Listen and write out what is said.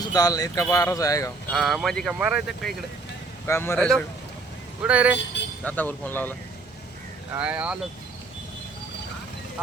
सुद्धा आलं नाही, इतका बाराच आहे का? हा, म्हणजे का मारायचं का इकडे? काय मरायचं? कुठे आहे रे? दादा बोल, फोन लावला. काय आलो.